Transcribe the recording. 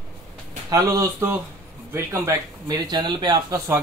Hello दोस्तों, welcome back. मेरे channel पे आपका स्वागत।